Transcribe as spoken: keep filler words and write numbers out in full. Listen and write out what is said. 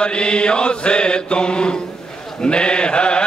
से तुम ने है।